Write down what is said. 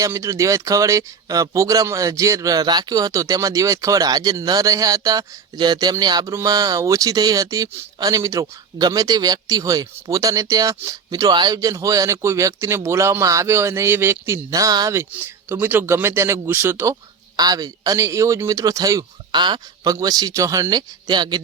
મિત્રો દેવાયત ખવડે પ્રોગ્રામ જે રાખ્યો હતો તેમાં દેવાયત ખવડ હાજર ન રહ્યા હતા, તેમની આબરૂમાં ઓછી થઈ હતી. અને મિત્રો, ગમે તે વ્યક્તિ હોય, પોતાને ત્યાં મિત્રો આયોજન હોય અને કોઈ વ્યક્તિને બોલાવવામાં આવે હોય અને એ વ્યક્તિ ના આવે તો મિત્રો ગમે તેને ગુસ્સો તો આવે જ. અને એવું જ મિત્રો થયું આ ભગવતસિંહ ચૌહાણને ત્યાં.